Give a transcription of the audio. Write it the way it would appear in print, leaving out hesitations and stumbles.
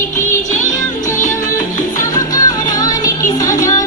జయం జయం, సహకారానికి సదా.